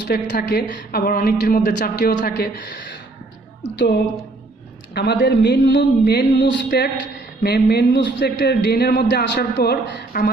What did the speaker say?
থাকে, আবার অনেকটির মধ্যে চারটিও থাকে। তো আমাদের মেন মোসফেটের ড্রেনের মধ্যে আসার পর।